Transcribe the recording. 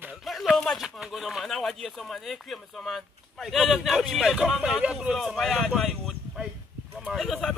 Man, love magic man go no man. Now what you so man? They create me so man. Mike, come in, come in, Mike, come in, Mike. We are doing some man, my youth. Mike, come on. They just a